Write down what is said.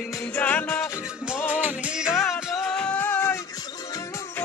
নিজানৰ মন হীৰা।